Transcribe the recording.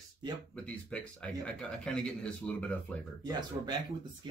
Yep. With these picks, I kind of get in his little bit of flavor. Yes, we're back with the skin.